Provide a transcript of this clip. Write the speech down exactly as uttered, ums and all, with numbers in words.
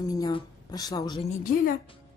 У меня прошла уже неделя.